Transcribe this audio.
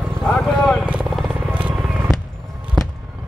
Огонь!